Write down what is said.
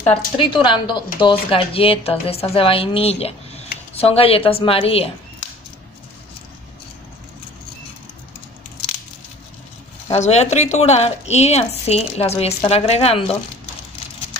Estar triturando dos galletas de estas de vainilla. Son galletas María. Las voy a triturar y así las voy a estar agregando.